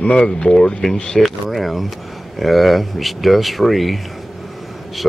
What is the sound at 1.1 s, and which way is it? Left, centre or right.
Speech, centre.